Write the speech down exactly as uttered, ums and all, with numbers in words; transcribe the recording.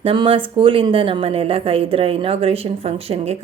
ನಮ್ಮ ಸ್ಕೂಲಿಂದ ನಮ್ಮನ್ನೆಲ್ಲ ಇದರ ಇನಾಗ್ರೇಷನ್ ಫಂಕ್ಷನ್ಗೆ.